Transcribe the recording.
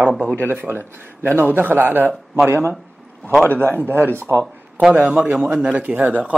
ربه جل في علاه، لأنه دخل على مريم فوجد عندها رزقا، قال يا مريم أن لك هذا؟